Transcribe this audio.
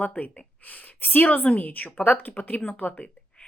Платити. Всі розуміють, що податки потрібно платити.